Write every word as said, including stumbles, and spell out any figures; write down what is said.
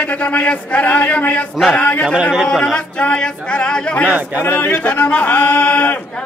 మయస్కరాయ మయస్కరాయ నమః.